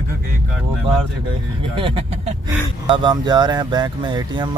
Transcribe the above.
वो बाहर से गए। अब हम जा रहे हैं बैंक में ATM।